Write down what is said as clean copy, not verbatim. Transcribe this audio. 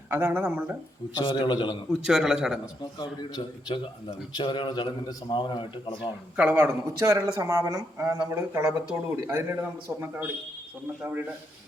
അതാണ് നമ്മളുടെ ഉച്ചവരെയുള്ള ചടങ്ങ്. ഉച്ചവരെയുള്ള ചടങ്ങ്. ഉച്ചവരെയുള്ള ചടങ്ങിന്റെ സമാപനമായിട്ട് കളഭാടുന്നു. കളവാടുന്നു. ഉച്ചവരെയുള്ള സമാപനം നമ്മൾ കളഭത്തോടുകൂടി. അതിനിടെ നമ്മൾ സ്വർണ്ണക്കാവടിയുടെ.